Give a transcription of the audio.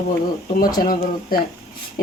ತುಂಬ ಚೆನ್ನಾಗಿ ಬರುತ್ತೆ.